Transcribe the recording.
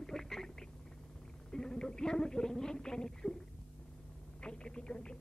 Importante. Non dobbiamo dire niente a nessuno. Hai capito anche